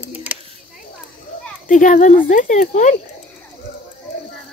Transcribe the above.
Tá gravando os dois telefones?